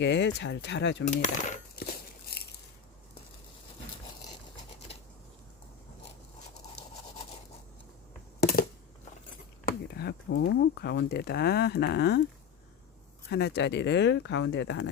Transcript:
잘 자라줍니다. 여기를 하고 가운데다 하나짜리를 가운데다 하나.